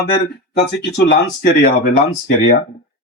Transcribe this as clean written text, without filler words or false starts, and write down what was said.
আমাদের কাছে কিছু লাঞ্চ ক্যারিয়ার হবে, লাঞ্চ ক্যারিয়ার।